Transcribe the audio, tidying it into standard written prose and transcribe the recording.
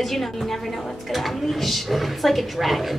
You know, you never know what's gonna unleash. It's like a dragon.